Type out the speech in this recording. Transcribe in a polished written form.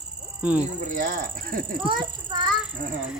ம். கும்பிட்றியா?